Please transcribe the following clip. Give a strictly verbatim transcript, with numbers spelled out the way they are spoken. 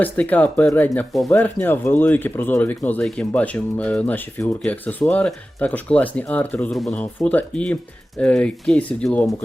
Ось така передня поверхня, велике прозоре вікно, за яким бачимо е, наші фігурки і аксесуари, також класні арти розрубаного фута і е, кейси в діловому.